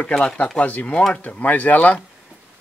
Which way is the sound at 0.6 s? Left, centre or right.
Left.